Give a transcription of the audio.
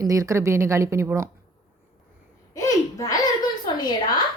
இந்த இருக்கிற பிரியாணி காலி பண்ணி போடும். ஏய், வேலை இருக்குன்னு சொன்னியேடா.